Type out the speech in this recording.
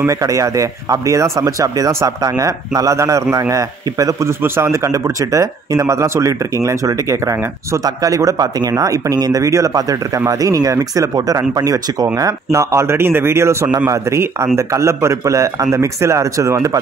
கிடையாது, அப்படியே தான் சமைச்சு அப்படியே தான் சாப்பிட்டாங்க, நல்லா தானே இருந்தாங்க, இப்போ ஏதோ புதுசு புதுசாக வந்து கண்டுபிடிச்சிட்டு இந்த மாதிரிலாம் சொல்லிட்டு இருக்கீங்களேன்னு சொல்லிட்டு கேட்குறாங்க. ஸோ தக்காளி கூட பார்த்தீங்கன்னா இப்போ நீங்கள் இந்த வீடியோவில் பார்த்துட்டு இருக்க மாதிரி நீங்கள் மிக்சியில் போட்டு ரன் பண்ணி வச்சுக்கோங்க. நான் ஆல்ரெடி இந்த வீடியோவில் சொன்ன மாதிரி அந்த கடலப்பருப்பில் அந்த மிக்சியில் அரைச்சது வந்து